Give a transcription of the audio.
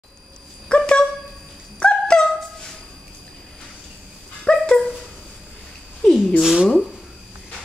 Kutu, kutu, kutu. Hello.